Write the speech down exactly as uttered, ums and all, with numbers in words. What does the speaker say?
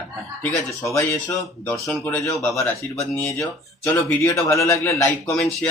ঠিক আছে, সবাই এসো, দর্শন করে যাও, বাবার আশীর্বাদ নিয়ে যাও। চলো, ভিডিওটা ভালো লাগলে like, comment, share.